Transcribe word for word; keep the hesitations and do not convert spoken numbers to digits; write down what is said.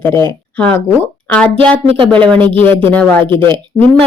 ಹಾಗೂ ಆಧ್ಯಾತ್ಮಿಕ ಬೆಳವಣಿಗೆಯ ದಿನವಾಗಿದೆ. ನಿಮ್ಮ.